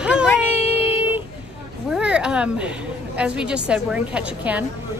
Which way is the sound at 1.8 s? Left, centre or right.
Centre.